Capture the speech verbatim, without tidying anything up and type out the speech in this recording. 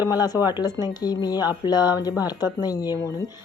मला असं वाटलंच नाही की मी आपल्या म्हणजे भारतात नाही आहे म्हणून.